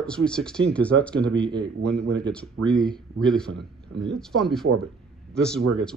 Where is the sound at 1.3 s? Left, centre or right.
Centre.